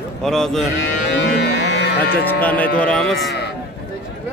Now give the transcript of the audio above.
Tarozi qancha chiqqanini aytib yuboramiz.